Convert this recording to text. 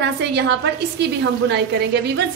तरह से यहाँ पर इसकी भी हम बुनाई करेंगे। वीवर्स।